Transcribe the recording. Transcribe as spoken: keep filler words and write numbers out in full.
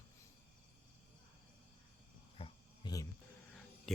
อ้าวไม่เห็น